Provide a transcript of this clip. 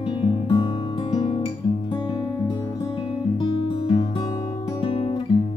(no speech)